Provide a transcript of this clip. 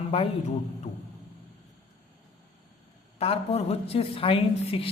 By root two. তারপর হচ্ছে sign.